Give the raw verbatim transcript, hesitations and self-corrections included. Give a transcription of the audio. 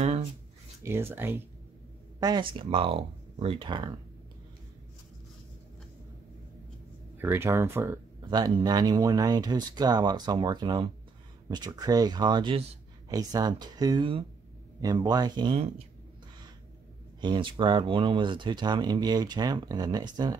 Is a basketball return. A return for that ninety-one ninety-two skybox I'm working on. Mister Craig Hodges, he signed two in black ink. He inscribed one of them as a two-time N B A champ, and the next one